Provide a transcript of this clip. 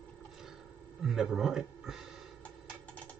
Never mind.